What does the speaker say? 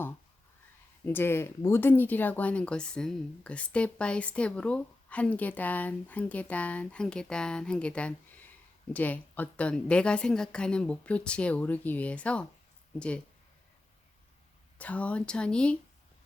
이제 모든 일이라고 하는 것은 그 step by step으로 한 계단, 한 계단, 한 계단, 한 계단 이제 어떤 내가 생각하는 목표치에 오르기 위해서 이제 천천히.